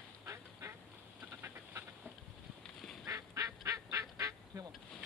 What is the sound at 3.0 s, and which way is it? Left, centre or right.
Goose, right.